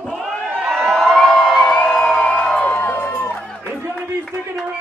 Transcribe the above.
Is going to be sticking around.